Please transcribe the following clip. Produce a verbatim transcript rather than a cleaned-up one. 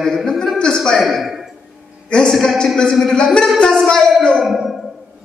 ነገር ምንም ተስፋ የለም። ይህ ስጋችን በዚህ ምድር ላይ ምንም ተስፋ የለውም።